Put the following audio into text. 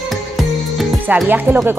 ¿Sabías que lo que